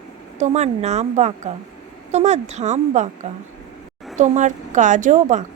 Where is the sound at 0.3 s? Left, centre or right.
Right.